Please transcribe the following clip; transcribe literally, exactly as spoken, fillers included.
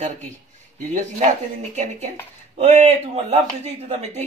Karki. Jadi yo singa te ni ken ken. Oi, tu mo love se tu ta me.